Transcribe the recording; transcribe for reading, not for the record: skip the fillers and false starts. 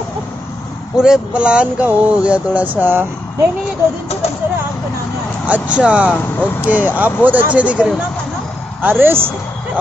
पूरे प्लान का हो गया थोड़ा सा। नहीं नहीं, ये 2 दिन से पंचर है, आज बनाने आए। अच्छा ओके, आप बहुत अच्छे दिख रहे हो। अरे।